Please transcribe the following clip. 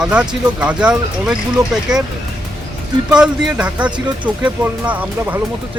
বাঁধা ছিল গাঁজার অনেকগুলো প্যাকেট, ত্রিপাল দিয়ে ঢাকা ছিল, চোখে পড়ে না। আমরা ভালো মতো।